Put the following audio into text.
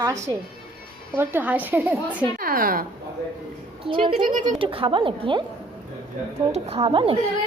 হাসে, আবার একটু হাসে যাচ্ছে। কি বলছো? একটু খাবা নাকি? হ্যাঁ, তুমি একটু খাবা নাকি?